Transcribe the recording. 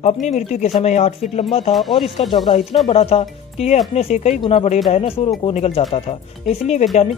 अपनी मृत्यु के समय 8 फीट लंबा था और इसका जबड़ा इतना बड़ा था कि यह अपने से कई गुना बड़े डायनासोरों को निगल जाता था। इसलिए वैज्ञानिकों।